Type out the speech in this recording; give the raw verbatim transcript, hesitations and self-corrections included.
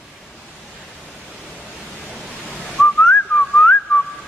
(no speech)